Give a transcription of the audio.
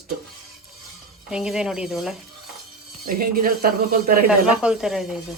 ಹೆಂಗಿದೆ ನೋಡಿ ಇದು ಒಳ್ಳೆ. ಹೆಂಗಿದೆ? ಥರ್ಮೋಕೋಲ್ ಥರ ಇದೆ. ಥರ್ಮಾಕೋಲ್ ಥರ ಇದೆ ಇದು.